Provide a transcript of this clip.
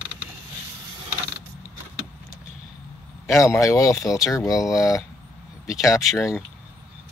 Now my oil filter will be capturing